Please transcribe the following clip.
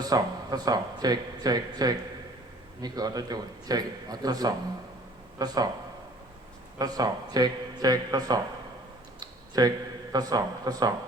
ดสอบทดสอบเช็คเช็คเช็ค นี่คือ Auto-Tune เช็คทดสอบ ทดสอบ ทดสอบเช็คเช็คทดสอบ เช็คทดสอบทดสอบ